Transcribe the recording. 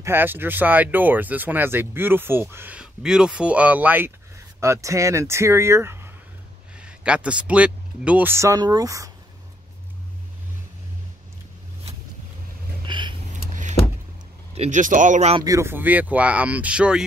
Passenger side doors. This one has a beautiful, beautiful light tan interior. Got the split dual sunroof. And just an all-around beautiful vehicle. I'm sure you